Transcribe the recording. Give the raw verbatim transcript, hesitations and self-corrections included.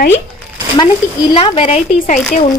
మనకి ఇలా వెరైటీస్ అయితే ఉంటాయి.